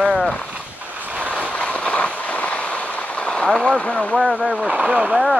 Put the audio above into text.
I wasn't aware they were still there.